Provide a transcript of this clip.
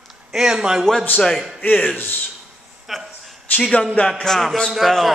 And my website is Qigong.com. Spell.